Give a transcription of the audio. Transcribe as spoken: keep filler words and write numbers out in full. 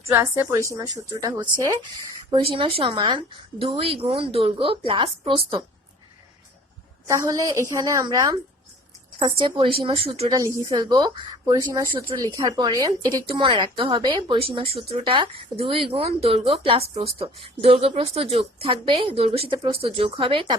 আছে। পরিসীমার সূত্রটা হচ্ছে পরিসীমা সমান দুই গুণ দৈর্ঘ্য প্লাস প্রস্থ। তাহলে এখানে আমরা ফার্স্টে পরিসীমার সূত্রটা লিখে ফেলবো। পরিসীমার সূত্র লেখার পরে এটা একটু মনে রাখতে হবে, পরিসীমার সূত্রটা দুই গুণ দৈর্ঘ্য প্লাস প্রস্থ। দৈর্ঘ্য প্রস্থ যোগ থাকবে, দৈর্ঘ্যের সাথে প্রস্থ যোগ হবে।